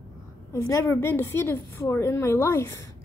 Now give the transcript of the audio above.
I've never been defeated before in my life.